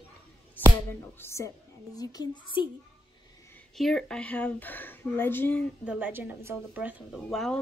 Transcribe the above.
707. And as you can see, here I have The Legend of Zelda Breath of the Wild.